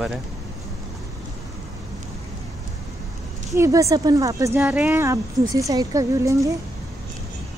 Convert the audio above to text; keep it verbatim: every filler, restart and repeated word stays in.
ये बस अपन वापस जा रहे हैं, अब दूसरी साइड का व्यू लेंगे।